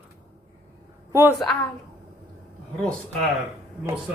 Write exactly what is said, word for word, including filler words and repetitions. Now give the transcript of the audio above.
Rossz ár. Rossz ár, no.